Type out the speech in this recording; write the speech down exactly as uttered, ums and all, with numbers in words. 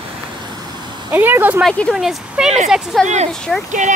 And here goes Mikey doing his famous exercise with his shirt. Get